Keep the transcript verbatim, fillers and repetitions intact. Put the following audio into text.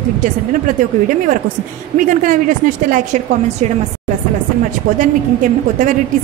Click చేస్తుంటే ప్రతి ఒక్క వీడియో మీ వరకు వస్తుంది. మీకు కనుక నా వీడియోస్ నచ్చితే like, share, comments చేయడం అసలు అసలు అసలు మర్చిపోద్దు. అండ్ మీకు ఇంకేమైనా కొత్త వెరైటీస్.